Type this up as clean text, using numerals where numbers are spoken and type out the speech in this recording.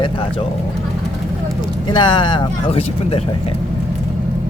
다 줘. 이나 하고 싶은 대로 해.